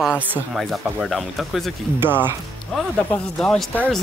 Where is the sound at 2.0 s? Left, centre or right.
Right.